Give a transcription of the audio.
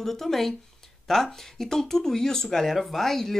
também, tá? Então tudo isso, galera, vai